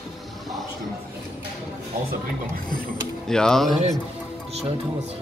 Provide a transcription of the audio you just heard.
Stimmt. Außer bringt noch mal. Ja. Hey, beschweren kann man sich.